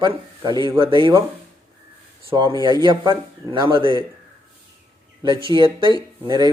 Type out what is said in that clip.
கலியுக தெய்வம் சுவாமி ஐயப்பன் நமது லட்சியத்தை.